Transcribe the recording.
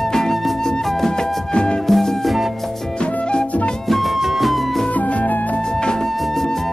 (no speech)